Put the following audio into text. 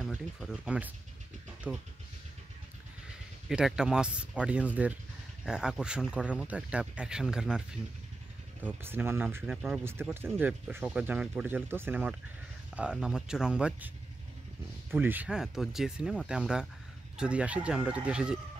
Waiting for your comments. তো এটা একটা মাস অডিয়েন্সদের আকর্ষণ করার মতো একটা অ্যাকশন ঘরানার ফিল্ম। তো সিনেমার নাম শুনে আপনারা বুঝতে পারছেন যে শওকত জামিল পরিচালিত সিনেমার নাম হচ্ছে রংবাজ পুলিশ। হ্যাঁ, তো যে সিনেমাতে আমরা যদি আসি যে।